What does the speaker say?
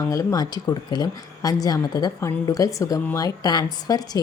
വാങ്ങലും മാറ്റിക്കൊടുക്കലും. അഞ്ചാമത്തത് ഫണ്ടുകൾ സുഗമമായി ട്രാൻസ്ഫർ.